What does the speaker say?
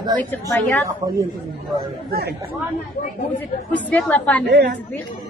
В этих боях. Пусть светлая память будет в их.